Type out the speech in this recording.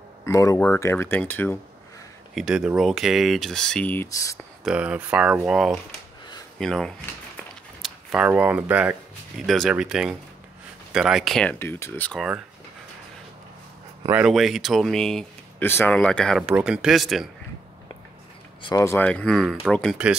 Motor work, everything too. He did the roll cage, the seats, the firewall, you know, firewall in the back. He does everything that I can't do to this car. Right away, he told me it sounded like I had a broken piston. So I was like, broken piston.